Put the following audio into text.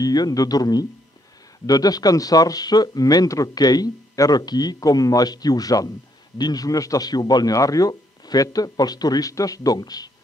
De dormir, de descansar-se mentre qu'ell era aquí com a estiuejant, dins una estació balneària feta pels toristes, doncs.